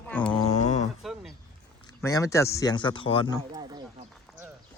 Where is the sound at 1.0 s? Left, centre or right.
Centre.